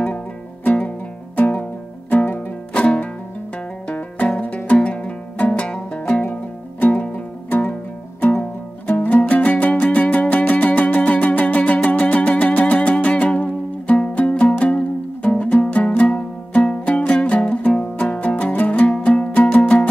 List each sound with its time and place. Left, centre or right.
0.7 s music: left
6.8 s music: left